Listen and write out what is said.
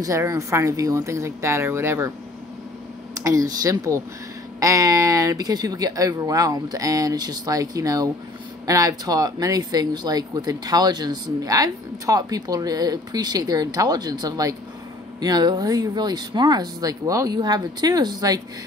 That are in front of you and things like that or whatever. And it's simple. And because people get overwhelmed, and it's just like, you know, and I've taught many things like with intelligence, and I've taught people to appreciate their intelligence of like, you know, oh, you're really smart. I was like, well, you have it too. It's like,